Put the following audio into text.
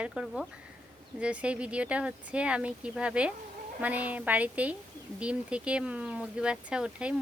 করব। যে সেই ভিডিওটা হচ্ছে আমি কিভাবে মানে বাড়িতেই ডিম থেকে মুরগি বাচ্চা ওঠাই।